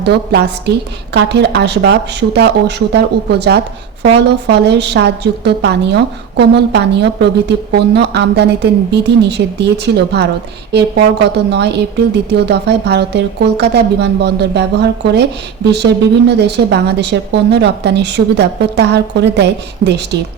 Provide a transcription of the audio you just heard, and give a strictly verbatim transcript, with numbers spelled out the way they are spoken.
Plastic, কাঠের আসবাব, সুতা ও সুতার উপজাত, ফল ও ফলের স্বাদযুক্ত পানীয়, কোমল পানীয় প্রভৃতি পণ্য আমদানিতে বিধিনিষেধ দিয়েছিল ভারত। এরপর গত নয় এপ্রিল দ্বিতীয় দফায় ভারতের কলকাতা বিমানবন্দর ব্যবহার করে বিশ্বের বিভিন্ন দেশে বাংলাদেশের পণ্য রপ্তানির সুবিধা প্রত্যাহার করে দেয় দেশটি।